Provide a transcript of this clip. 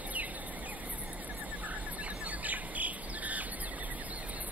(no speech)